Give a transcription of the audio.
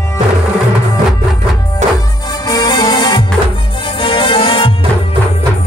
(no speech)